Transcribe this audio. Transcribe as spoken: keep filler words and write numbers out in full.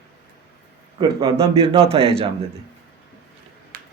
Kırklardan birini atayacağım dedi.